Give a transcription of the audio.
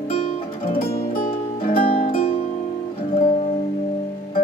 (no speech)